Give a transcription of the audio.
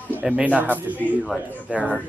It may not have to be like their